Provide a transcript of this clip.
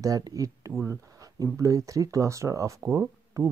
That it will employ three clusters of core, two.